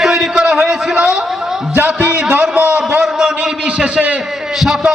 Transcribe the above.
তৈরি করা হয়েছিল জাতি, ধর্ম, বর্ণ নির্বিশেষে সকল।